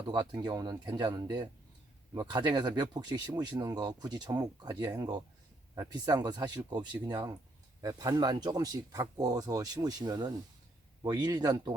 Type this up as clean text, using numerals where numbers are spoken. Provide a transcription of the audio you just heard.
같은 경우는 괜찮은데, 뭐 가정에서 몇 폭씩 심으시는 거 굳이 접목까지 한 거 비싼 거 사실 거 없이 그냥 반만 조금씩 바꿔서 심으시면은 뭐 1, 2년 동안.